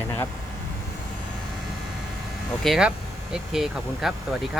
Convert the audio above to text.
นะครับ โอเคครับ XK ขอบคุณครับ สวัสดีครับ